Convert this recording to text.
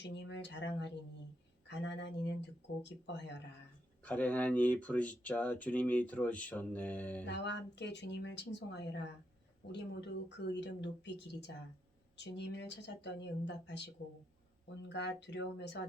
주님을 자랑하리니 가난한 이는 듣고 기뻐하여라. 가련한 이 부르짖자 주님이 들어주셨네. 나와 함께 주님을 칭송하여라. 우리 모두 그 이름 높이 기리자. 주님을 찾았더니 응답하시고 온갖 두려움에서.